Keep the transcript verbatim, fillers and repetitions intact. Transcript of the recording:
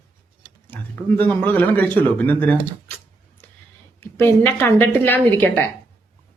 അതിപ്പോ എന്താ, നമ്മള് കല്യാണം കഴിച്ചല്ലോ, പിന്നെന്തിനാ? ഇപ്പൊ എന്നെ കണ്ടിട്ടില്ലാന്നിരിക്കട്ടെ.